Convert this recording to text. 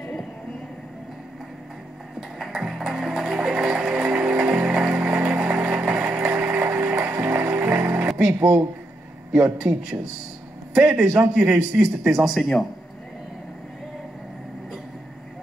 People your teachers. Fais des gens qui réussissent tes enseignants.